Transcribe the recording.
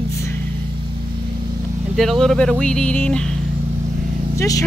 And did a little bit of weed eating. Just trying.